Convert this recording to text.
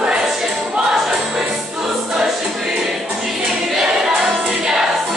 Может быть, 104, и.